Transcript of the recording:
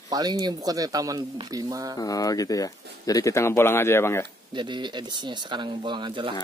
Paling yang bukan Taman Bima. Oh gitu ya. Jadi kita ngebolang aja ya Bang ya. Jadi edisinya sekarang ngebolang aja lah.